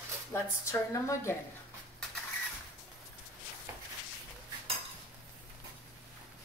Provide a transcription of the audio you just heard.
Let's turn them again.